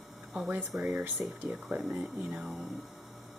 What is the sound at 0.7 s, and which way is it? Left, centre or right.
Speech, centre.